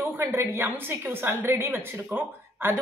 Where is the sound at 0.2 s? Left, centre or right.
Right.